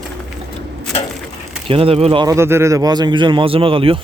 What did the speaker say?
Gene de böyle arada derede bazen güzel malzeme kalıyor.